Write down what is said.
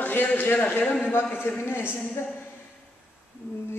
ღერა მივაკეთებინა ესენი და.